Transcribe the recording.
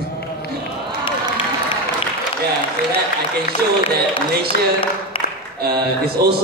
Yeah, so that I can show that Malaysia is also.